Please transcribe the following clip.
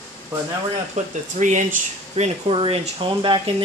But now we're going to put the 3 1/4 inch hone back in.